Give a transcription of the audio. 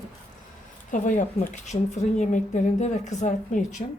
Tava yapmak için, fırın yemeklerinde ve kızartma için.